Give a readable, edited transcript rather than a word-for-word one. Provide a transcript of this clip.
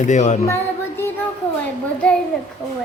દેવાનું. મારે બધી ન ખવાય, બધાયને ખવાય.